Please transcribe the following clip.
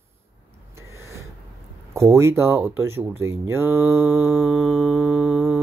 거의 다 어떤 식으로 돼 있냐?